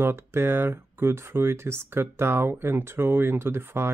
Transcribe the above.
Not bear good fruit is cut down and thrown into the fire.